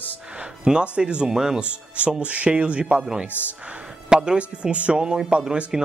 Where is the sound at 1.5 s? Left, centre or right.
Right.